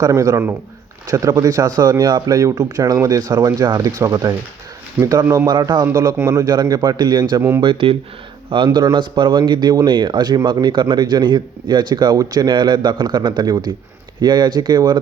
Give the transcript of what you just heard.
नमस्कार मित्रांनो, छत्रपती शासन या आपल्या यूट्यूब चॅनलमध्ये सर्वांचे हार्दिक स्वागत आहे. मित्रांनो, मराठा आंदोलक मनोज जरांगे पाटील यांच्या मुंबईतील आंदोलनास परवानगी देऊ नये अशी मागणी करणारी जनहित याचिका उच्च न्यायालयात दाखल करण्यात आली होती. या याचिकेवर.